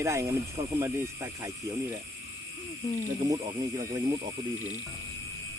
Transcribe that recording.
ได้ไงมันเข้ามาในตาข่ายเขียวนี่แหละ แล้วก็มุดออกนี่กำลังจะมุดออกพอดีเห็น